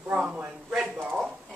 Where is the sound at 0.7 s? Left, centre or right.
Centre.